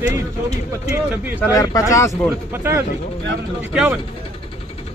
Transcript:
23, 24, 25, 26, चल यार 50 बोल। 50, 51।